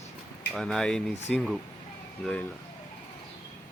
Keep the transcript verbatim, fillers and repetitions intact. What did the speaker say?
અને આ એની સીંગું જોઈ લો.